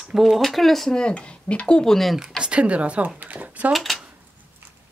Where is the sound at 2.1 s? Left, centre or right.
Centre.